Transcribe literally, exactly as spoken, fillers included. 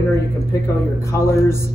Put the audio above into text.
You can pick out your colors.